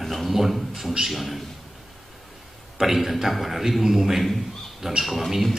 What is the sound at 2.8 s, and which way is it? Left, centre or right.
A man's voice, centre.